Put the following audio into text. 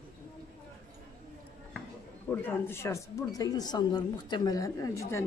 Buradan dışarısı. Burada insanlar muhtemelen önceden.